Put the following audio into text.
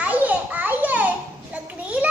आइए आइए, लकड़ी।